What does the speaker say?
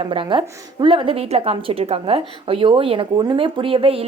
கிளம்புறாங்க. உள்ளே வந்து வீட்டில் காமிச்சிட்டு இருக்காங்க. ஐயோ எனக்கு ஒன்றுமே புரியவே இல்லை.